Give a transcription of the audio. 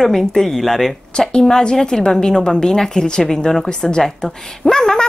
Veramente ilare. Cioè, immaginati il bambino o bambina che ricevendono questo oggetto. Mamma, mamma,